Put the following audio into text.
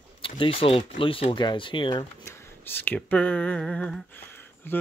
These little guys here, Skipper.